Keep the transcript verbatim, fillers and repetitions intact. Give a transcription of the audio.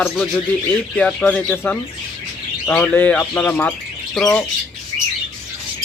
Blue যদি এই পেয়ারটা নিতে চান, তাহলে আপনারা মাত্র।